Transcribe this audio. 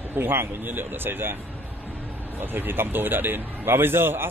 Khủng hoảng về nhiên liệu đã xảy ra và thời kỳ tăm tối đã đến. Và bây giờ.